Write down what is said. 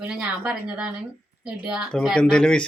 പിന്നെ ഞാൻ പറഞ്ഞതാണ് ഇടുക. നമുക്ക് എന്തെങ്കിലും.